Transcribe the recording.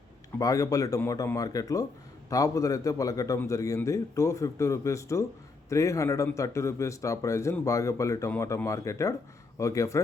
Bagepalli tomato మార్కెట్లో top ధర అయితే పలకటం జరిగింది. ₹250 to ₹330 top price in Bagepalli tomato market yard. Okay friends.